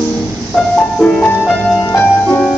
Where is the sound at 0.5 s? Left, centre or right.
Centre.